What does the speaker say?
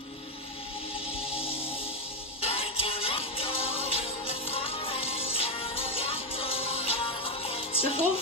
The whole